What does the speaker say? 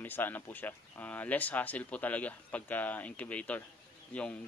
Misa na po siya. Less hassle po talaga pagka incubator. Yung